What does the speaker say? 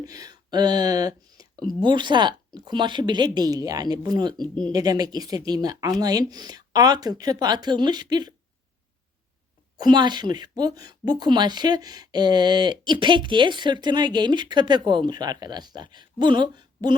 Bursa kumaşı bile değil yani. Bunu ne demek istediğimi anlayın. Atıl çöpe atılmış bir kumaşmış bu. Bu kumaşı ipek diye sırtına giymiş köpek olmuş arkadaşlar. Bunu